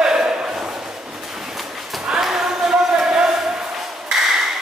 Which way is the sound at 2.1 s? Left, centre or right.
Centre.